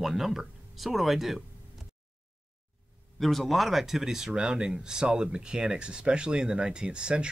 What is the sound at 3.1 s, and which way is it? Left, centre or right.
Speech, centre.